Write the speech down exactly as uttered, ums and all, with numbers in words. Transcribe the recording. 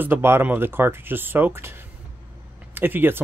The bottom of the cartridge is soaked. If you get some